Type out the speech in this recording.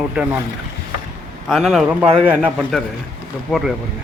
விட்டேன்னு. அதனால் அவர் ரொம்ப அழகாக என்ன பண்ணிட்டாரு, இப்போ போட்டிருக்க பாருங்க.